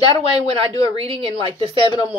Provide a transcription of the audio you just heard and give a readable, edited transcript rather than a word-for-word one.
That way when I do a reading and like the 7 of